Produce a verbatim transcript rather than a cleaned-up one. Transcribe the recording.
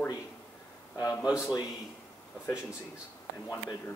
Uh, mostly efficiencies and one bedroom.